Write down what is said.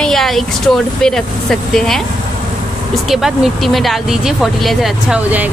या एक स्टोर पे रख सकते हैं। उसके बाद मिट्टी में डाल दीजिए, फर्टिलाइजर अच्छा हो जाएगा।